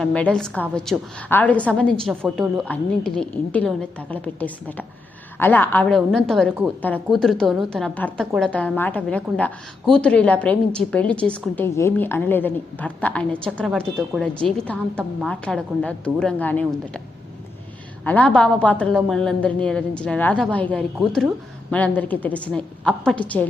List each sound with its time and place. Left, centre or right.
0.0 s a woman's voice: centre
18.0 s a woman's voice: centre